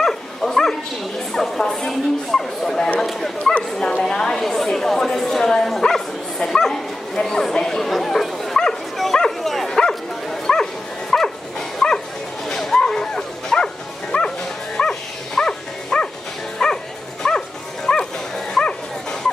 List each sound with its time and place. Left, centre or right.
0.0 s dog: centre
1.3 s speech: centre
9.2 s bow-wow: centre
14.1 s bow-wow: left
14.8 s bow-wow: centre
17.9 s dog: centre
18.5 s bow-wow: centre